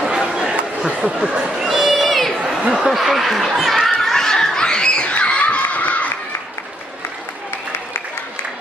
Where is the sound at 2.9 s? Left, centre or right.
Centre; by 6.1 s left.